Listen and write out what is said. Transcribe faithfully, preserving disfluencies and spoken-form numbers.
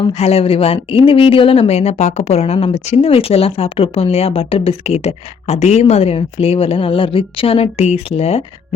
Hello everyone, இந்த வீடியோவில் நம்ம என்ன பார்க்க போகிறோம்னா, நம்ம சின்ன வயசுலலாம் சாப்பிட்ருப்போம் இல்லையா பட்டர் பிஸ்கெட், அதே மாதிரியான ஃப்ளேவரில் நல்லா ரிச்சான டேஸ்ட்டில்.